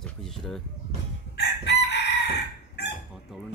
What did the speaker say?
Cov phooj ywg sawv daws, ho tau lub.